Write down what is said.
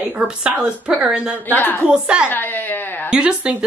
Her stylist put her in the, that's a cool set. You just think